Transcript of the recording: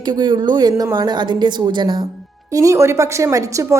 യുള്ളൂ എന്നുമാണ് അതിന്റെ സൂചന. ഇനി ഒരുപക്ഷെ മരിച്ചുപോയ.